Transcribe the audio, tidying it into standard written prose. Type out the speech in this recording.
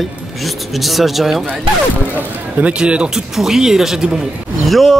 Juste, je dis ça, je dis rien. Le mec il est dans toute pourrie et il achète des bonbons. Yo.